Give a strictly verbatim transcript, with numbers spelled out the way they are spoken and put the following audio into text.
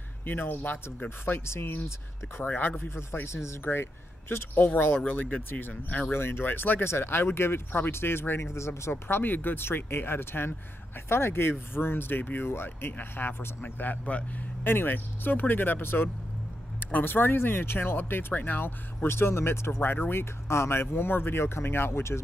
You know, lots of good fight scenes. The choreography for the fight scenes is great. Just overall a really good season. I really enjoy it. So like I said, I would give it probably today's rating for this episode, probably a good straight eight out of ten. I thought I gave Vroon's debut an eight and a half or something like that. But anyway, still a pretty good episode. Um, as far as any channel updates right now, we're still in the midst of Rider Week. Um, I have one more video coming out, which is